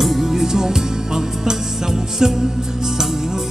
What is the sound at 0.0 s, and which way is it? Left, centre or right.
Music, centre.